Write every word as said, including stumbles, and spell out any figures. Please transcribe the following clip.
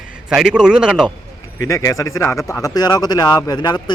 സൈഡിൽ കൂടെ ഒഴുകുന്ന കണ്ടോ? പിന്നെ K S R T സിയുടെ അകത്ത് അകത്ത് കയറാൻ ഒക്കത്തില്ല. ആ അതിനകത്ത്.